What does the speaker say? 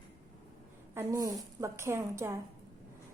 อันนี้บักแข้งจ้ะ